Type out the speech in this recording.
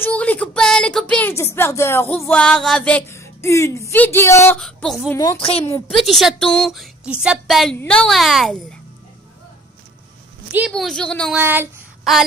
Bonjour les copains, les copines, j'espère de revoir avec une vidéo pour vous montrer mon petit chaton qui s'appelle Noël. Dis bonjour Noël à.